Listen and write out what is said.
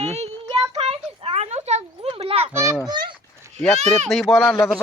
यात्रेत नाही बॉल आणला तर.